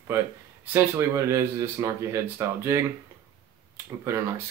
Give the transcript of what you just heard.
But essentially what it is is just an Archehead style jig. We put a nice